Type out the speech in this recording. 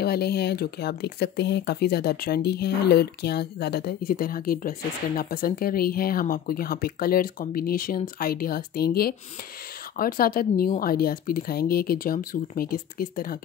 वाले हैं, जो कि आप देख सकते हैं काफ़ी ज़्यादा ट्रेंडी हैं। लड़कियां ज़्यादातर इसी तरह की ड्रेसेस करना पसंद कर रही हैं। हम आपको यहाँ पे colours, combinations, ideas देंगे और साथ साथ न्यू आइडियाज़ भी दिखाएंगे कि जंप सूट में किस किस तरह।